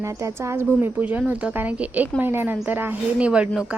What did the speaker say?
त्याचं आज भूमिपूजन होतं, कारण की एक महिन्यानंतर आहे निवडणुका.